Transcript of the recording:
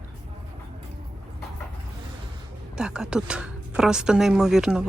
Так, а тут просто неймовірно.